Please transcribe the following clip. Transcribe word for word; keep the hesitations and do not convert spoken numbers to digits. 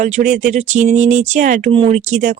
ঝরিয়ে এতে একটু চিনি নিয়ে নিচ্ছি আর একটু মুরগি দেখো।